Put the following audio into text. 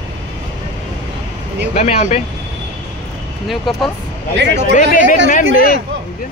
Ma'am यहाँ पे। New couple. Wait wait wait ma'am wait.